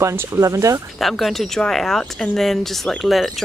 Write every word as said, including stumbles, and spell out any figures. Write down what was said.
Bunch of lavender that I'm going to dry out and then just like let it dry.